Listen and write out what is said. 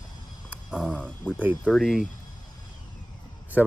We paid $37.